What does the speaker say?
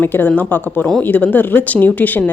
சமைக்கிறதுன்னு தான் பார்க்க போகிறோம். இது வந்து ரிச் நியூட்ரிஷன்.